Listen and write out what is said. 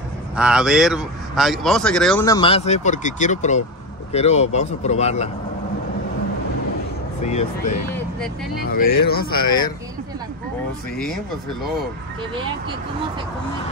A ver, vamos a agregar una más, porque vamos a probarla. Sí, A ver, vamos a ver. Oh, sí, pues luego. Que vean que cómo se come.